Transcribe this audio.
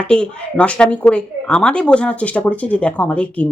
নষ্টামি করে আমাদের বোঝানোর চেষ্টা করেছে যে দেখো আমাদের কি।